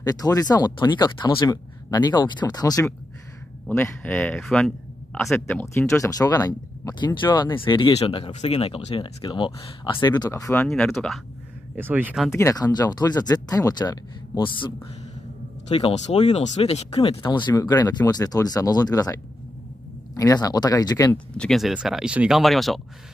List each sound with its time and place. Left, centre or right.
0.0 s speech: centre
12.3 s speech: centre
15.7 s speech: left
20.2 s speech: centre
21.3 s speech: centre